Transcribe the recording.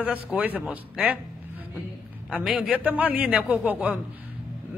As coisas, irmãos, né? Amém? Um dia estamos ali, né?